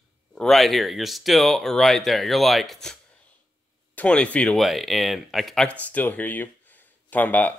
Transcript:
Right here. You're still right there. You're like 20 feet away, and I can still hear you talking about.